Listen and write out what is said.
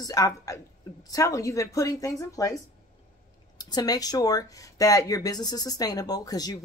I tell them you've been putting things in place to make sure that your business is sustainable, because you